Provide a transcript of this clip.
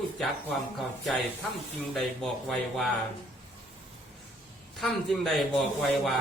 จากความเข้าใจ ธรรมจึงได้บอกไว้ว่า ธรรมจึงได้บอกไว้ว่า